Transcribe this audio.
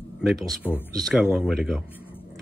Maple spoon. It's got a long way to go.